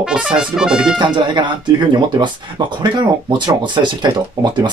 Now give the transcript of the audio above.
お伝えすることができたんじゃないかなというふうに思っています。これからももちろんお伝えしていきたいと思っています。